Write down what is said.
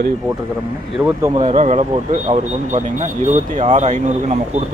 பதிவு போட்டிருக்கிறோங்க. 29,000 ரூபா விலை போட்டு அவருக்கு வந்து பார்த்திங்கன்னா 26,500க்கு நம்ம கொடுத்து.